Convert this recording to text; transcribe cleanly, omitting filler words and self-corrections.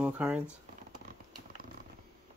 Cards.